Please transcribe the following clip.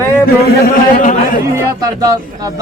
30,000 کردا۔